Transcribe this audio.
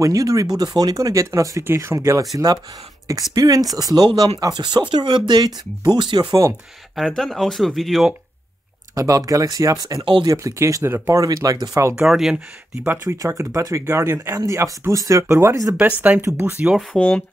When you do reboot the phone, you're going to get a notification from Galaxy Lab. Experience a slowdown after software update, boost your phone. And I've done also a video about Galaxy apps and all the applications that are part of it, like the File Guardian, the Battery Tracker, the Battery Guardian, and the Apps Booster. But what is the best time to boost your phone?